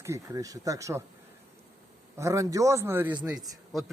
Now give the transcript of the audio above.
Криші. Так що грандіозної різниці, от.